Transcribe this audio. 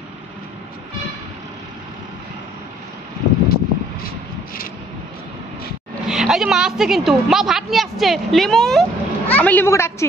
এই যে মা আসছে কিন্তু, মা ভাত নিয়ে আসছে। লিমু, আমি লিমুকে ডাকছি।